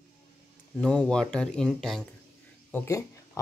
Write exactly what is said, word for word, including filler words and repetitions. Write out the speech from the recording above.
No water in tank. Okay.